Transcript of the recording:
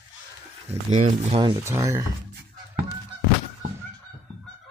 Again, behind the tire.